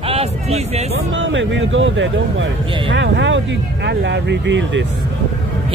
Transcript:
As Jesus. One moment, we'll go there, don't worry. Yeah. How did Allah reveal this?